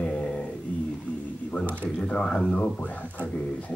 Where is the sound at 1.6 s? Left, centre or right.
Right.